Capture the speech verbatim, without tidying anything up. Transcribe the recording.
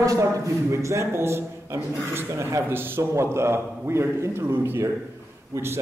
I start to give you examples, I'm just gonna have this somewhat uh, weird interlude here, which